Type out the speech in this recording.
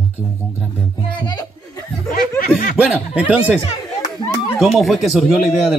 Que un gran vergüenza. Bueno, entonces, ¿cómo fue que surgió la idea del